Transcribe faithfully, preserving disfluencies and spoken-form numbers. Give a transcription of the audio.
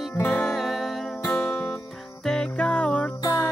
Take our time.